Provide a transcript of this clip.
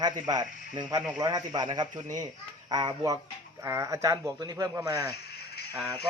50 บาท 1,650 บาทนะครับ ชุดนี้ บวกอาจารย์บวกตัวนี้เพิ่มเข้ามา ก็